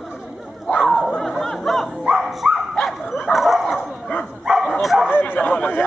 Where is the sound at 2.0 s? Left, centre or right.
Centre.